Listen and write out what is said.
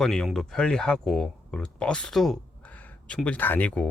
이용도 편리하고, 그리고 버스도 충분히 다니고.